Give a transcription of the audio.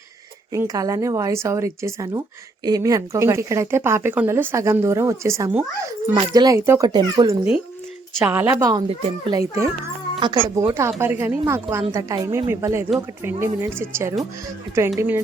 ఇంకా అలానే voice over ఇచ్చేసాను, ఏమీ అనుకోకండి. ఇక్కడైతే పాపికొండలు సగం దూరం వచ్చేసాము. మధ్యలో అయితే ఒక టెంపుల్ ఉంది, చాలా బాగుంది టెంపుల్ అయితే. అక్కడ బోట్ ఆపారు కానీ మాకు అంత టైం ఏమి ఇవ్వలేదు, ఒక 20 మినిట్స్ ఇచ్చారు. ఆ 20 మినిట్స్.